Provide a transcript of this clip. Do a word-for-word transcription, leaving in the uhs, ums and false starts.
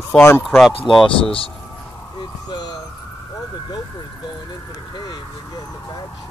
Farm crop losses. It's uh, all the dopers going into the caves and getting the bad shit.